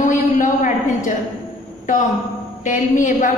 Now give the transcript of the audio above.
Know you love adventure. Tom, tell me about.